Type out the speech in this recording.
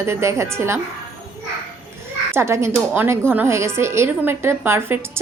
দেখাচ্ছিলাম। চাটা কিন্তু অনেক ঘন হয়ে গেছে। এরকম একটা পারফেক্ট।